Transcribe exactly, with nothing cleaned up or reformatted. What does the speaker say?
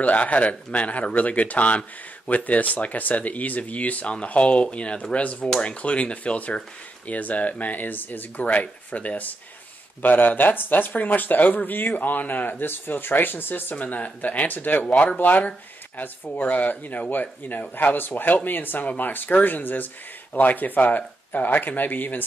I had a man, I had a really good time with this. Like I said, the ease of use on the whole, you know, the reservoir, including the filter, is uh, man is is great for this. But uh, that's that's pretty much the overview on uh, this filtration system and the, the Antidote water bladder. As for uh, you know what you know how this will help me in some of my excursions is like if I uh, I can maybe even